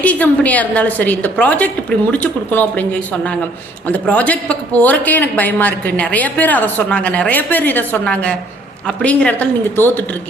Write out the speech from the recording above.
ID கம்பெனியாக இருந்தாலும் சரி, இந்த ப்ராஜெக்ட் இப்படி முடிச்சு கொடுக்கணும் அப்படின்னு சொல்லி சொன்னாங்க. அந்த ப்ராஜெக்ட் பக்கம் போகிறக்கே எனக்கு பயமாக இருக்குது. நிறைய பேர் அதை சொன்னாங்க, நிறைய பேர் இதை சொன்னாங்க அப்படிங்கிற இடத்துல நீங்கள் தோத்துட்டு இருக்கீங்க.